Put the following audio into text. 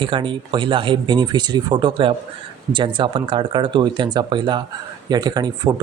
ठिकाणी पहिला आहे बेनिफिशरी फोटोग्राफ, ज्यांचा आपण कार्ड काढतोय त्यांचा पहिला या ठिकाणी फोटो.